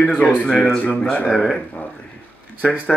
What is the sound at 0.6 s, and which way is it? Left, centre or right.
Speech, left.